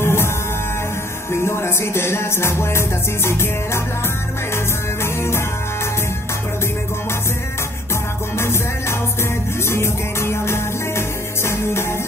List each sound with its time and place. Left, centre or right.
0.0 s music: left
1.3 s music: left
5.0 s music: left
8.4 s music: left